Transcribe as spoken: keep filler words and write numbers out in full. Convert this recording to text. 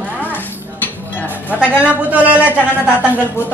Matagal na po to, Lola, tsaka natatanggal po to.